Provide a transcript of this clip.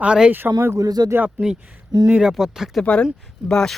আর এই সময়গুলো যদি আপনি নিরাপদ থাকতে পারেন বা